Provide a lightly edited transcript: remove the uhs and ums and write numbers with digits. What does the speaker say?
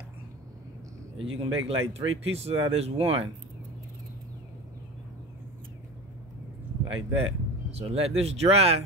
And you can make like 3 pieces out of this one. Like that. So let this dry.